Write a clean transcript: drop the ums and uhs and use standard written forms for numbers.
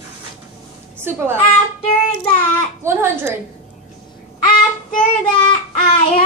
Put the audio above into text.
Super loud. After that. 100. After that, I